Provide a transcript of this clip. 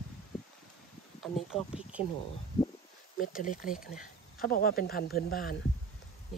อันนี้ก็พริกขี้หนู เม็ดจะเล็กๆเนี่ยเขาบอกว่าเป็นพันธุ์พื้นบ้าน